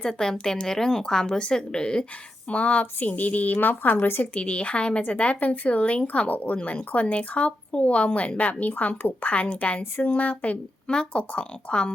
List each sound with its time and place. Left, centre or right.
0.1 s a woman's voice: centre
2.5 s a woman's voice: left
4.4 s speech: left